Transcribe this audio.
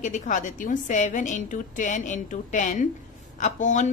के दिखा देती हूँ, 7 into 10 into 10 upon.